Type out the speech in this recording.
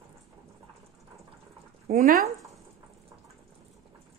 Una.